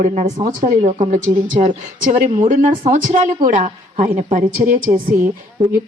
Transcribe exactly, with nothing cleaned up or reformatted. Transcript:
మూడున్నర సంవత్సరాలు ఈ లోకంలో జీవించారు. చివరి మూడున్నర సంవత్సరాలు కూడా ఆయన పరిచర్య చేసి.